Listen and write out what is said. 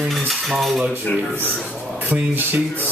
Small luxuries, clean sheets.